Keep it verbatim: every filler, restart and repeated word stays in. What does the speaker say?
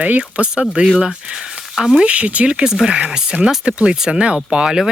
Їх посадила. А ми ще тільки збираємося. В нас теплиця не опалювальна.